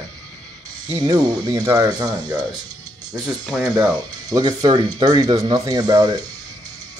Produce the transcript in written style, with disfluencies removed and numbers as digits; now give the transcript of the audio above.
He knew the entire time, guys. This is planned out. Look at 30. 30 does nothing about it.